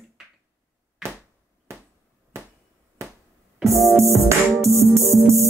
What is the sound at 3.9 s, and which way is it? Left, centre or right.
Music, right.